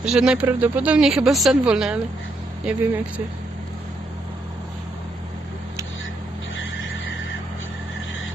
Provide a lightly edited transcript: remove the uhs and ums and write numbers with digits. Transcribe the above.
Że najprawdopodobniej chyba stan wolny, ale nie wiem, jak to.